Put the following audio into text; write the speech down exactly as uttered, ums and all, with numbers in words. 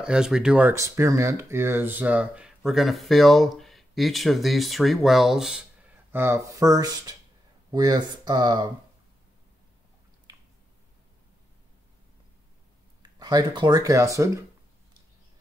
As we do our experiment is uh, we're gonna fill each of these three wells uh, first with uh, hydrochloric acid.